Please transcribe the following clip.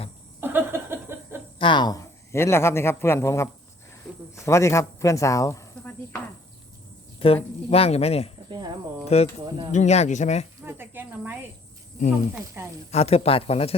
อ้าวเห็นแล้วครับนี่ครับเพื่อนผมครับ สวัสดีครับเพื่อนสาว สวัสดีค่ะ เธอว่างอยู่ไหมเนี่ย ไปหาหมอ เธอยุ่งยากอยู่ใช่ไหม ว่าจะแกงหน่อไม้ อืม ต้มใส่ไก่ เอาเธอปาดก่อนแล้ว